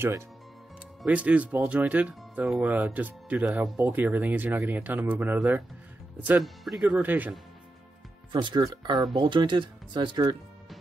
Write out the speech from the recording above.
Joint. Waist is ball jointed, though just due to how bulky everything is, you're not getting a ton of movement out of there. That said, pretty good rotation. Front skirt are ball jointed, side skirt.